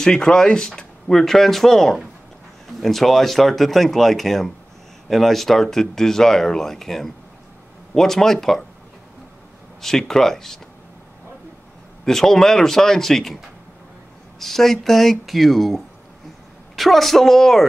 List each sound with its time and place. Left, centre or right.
0.0 s speech: centre
9.8 s speech: centre
12.0 s speech: centre
14.4 s speech: centre